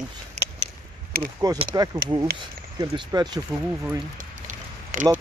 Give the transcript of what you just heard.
But of course a pack of wolves can dispatch of a wolverine a lot.